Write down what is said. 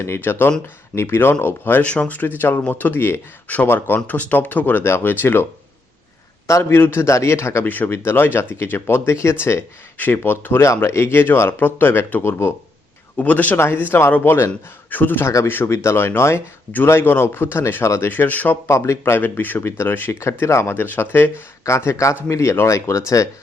নির্যাতন, নিপীড়ন ও ভয়ের সংস্কৃতি চালুর মধ্য দিয়ে সবার কণ্ঠ স্তব্ধ করে দেওয়া হয়েছিল। তার বিরুদ্ধে দাঁড়িয়ে ঢাকা বিশ্ববিদ্যালয় জাতিকে যে পথ দেখিয়েছে, সেই পথ ধরে আমরা এগিয়ে যাওয়ার প্রত্যয় ব্যক্ত করব। উপদেষ্টা নাহিদ ইসলাম আরও বলেন, শুধু ঢাকা বিশ্ববিদ্যালয় নয়, জুলাই গণ অভ্যুত্থানে সারা দেশের সব পাবলিক প্রাইভেট বিশ্ববিদ্যালয়ের শিক্ষার্থীরা আমাদের সাথে কাঁধে কাঁধ মিলিয়ে লড়াই করেছে।